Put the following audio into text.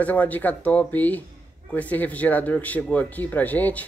Fazer uma dica top aí com esse refrigerador que chegou aqui pra gente.